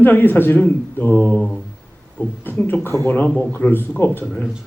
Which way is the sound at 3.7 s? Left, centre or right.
Left.